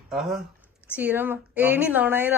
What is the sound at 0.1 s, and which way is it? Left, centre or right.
A woman's voice, centre.